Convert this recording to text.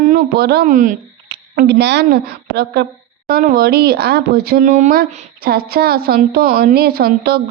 પરમ જ્ઞાન પ્રકટન. વળી આ ભજનોમાં સાચા સંતો અને સંતો.